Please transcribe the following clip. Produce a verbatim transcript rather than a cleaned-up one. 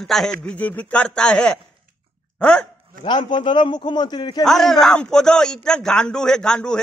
है, बीजेपी करता है। हाँ? रामपद मुख्यमंत्री। अरे रामपद इतना गांडू है, गांडू है।